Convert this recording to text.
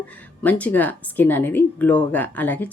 మంచిగా స్కిన్ అనేది గ్లోగా అలాగే.